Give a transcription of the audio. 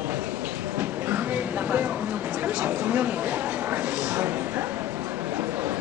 39명이에요.